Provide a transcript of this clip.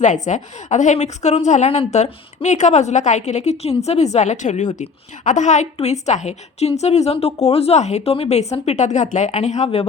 द्यायचा आहे. आता हे मिक्स करून झाल्यानंतर मी एका बाजूला काय केलं की चिंच भिजवायला ठेवली होती. आता हा एक ट्विस्ट आहे. चिंच भिजवून तो कोळ जो आहे तो मी बेसन पिठात घातला आहे आणि हा.